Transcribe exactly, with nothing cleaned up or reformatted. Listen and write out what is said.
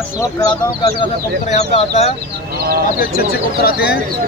शौक कराता हूँ कैसे कैसा कबूतर यहाँ पे आता है, काफ़ी अच्छे अच्छे कबूतर आते हैं।